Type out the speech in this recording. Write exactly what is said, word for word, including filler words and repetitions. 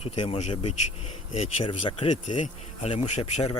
Tutaj może być czerw zakryty, ale muszę przerwać.